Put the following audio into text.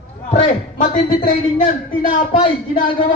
Pre, matindi training yan. Tinapay, ginagawa.